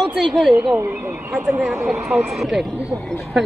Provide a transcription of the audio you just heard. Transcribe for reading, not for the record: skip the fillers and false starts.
这一个那个，他整个他掏自己的，你说。